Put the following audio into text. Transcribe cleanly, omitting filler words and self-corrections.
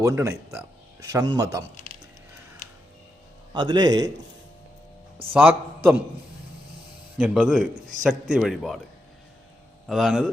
ஒன்றிணைத்தார். ஷண்மதம். அதிலே சாக்தம் என்பது சக்தி வழிபாடு, அதானது